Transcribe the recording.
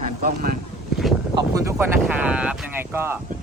หันกล้องมา ขอบคุณทุกคนนะครับ ยังไงก็